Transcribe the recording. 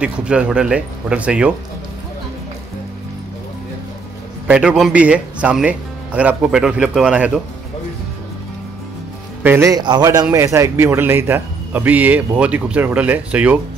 खूबसूरत होटल है, होटल सहयोग। पेट्रोल पंप भी है सामने, अगर आपको petrol fill up करवाना है तो। पहले आहवा डांग में ऐसा एक भी होटल नहीं था, अभी ये बहुत ही खूबसूरत होटल है सहयोग।